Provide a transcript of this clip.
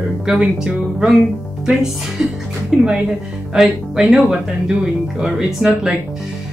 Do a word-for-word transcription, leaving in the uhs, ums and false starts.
Going to wrong place in my head. I, I know what I'm doing, or it's not like.